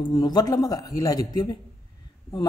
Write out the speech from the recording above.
Nó vất lắm bác ạ, khi live trực tiếp ấy.